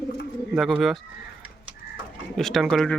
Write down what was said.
দেখো viewers, stand কোয়ালিটির।